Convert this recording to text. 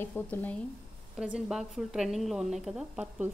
అయిపోతున్నాయి. ప్రజెంట్ బాగా ఫుల్ ట్రెండింగ్లో ఉన్నాయి కదా పర్పుల్.